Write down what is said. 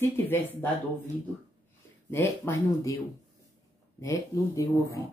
Se tivesse dado ouvido, né? Mas não deu, né? Não deu ouvido.